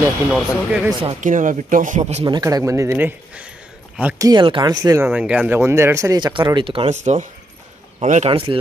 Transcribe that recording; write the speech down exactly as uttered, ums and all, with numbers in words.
ಅಕ್ಕಿ ನೋಡ್ಕೊಂಡು. ಸೊ ಅಕ್ಕಿನೆಲ್ಲ ಬಿಟ್ಟು ವಾಪಸ್ ಮನೆ ಕಡೆಗೆ ಬಂದಿದ್ದೀನಿ. ಅಕ್ಕಿ ಅಲ್ಲಿ ಕಾಣಿಸ್ಲಿಲ್ಲ ನನಗೆ, ಅಂದರೆ ಒಂದೆರಡು ಸರಿ ಚಕ್ಕರ್ ಹೊಡಿತು ಕಾಣಿಸ್ತು, ಆಮೇಲೆ ಕಾಣಿಸ್ಲಿಲ್ಲ.